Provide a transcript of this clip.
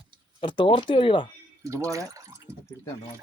തോർത്തി വഴിയടാ. ഇതുപോലെ.